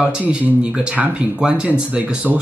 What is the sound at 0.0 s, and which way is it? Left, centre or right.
Speech, centre.